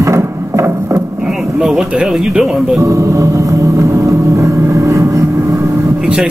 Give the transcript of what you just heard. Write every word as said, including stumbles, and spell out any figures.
I don't know what the hell are you doing, but he chased.